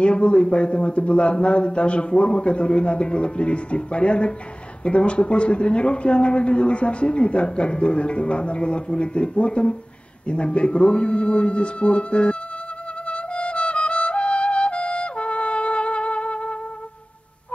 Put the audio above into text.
Не было, и поэтому это была одна и та же форма, которую надо было привести в порядок, потому что после тренировки она выглядела совсем не так, как до этого. Она была политой потом, иногда и кровью в его виде спорта.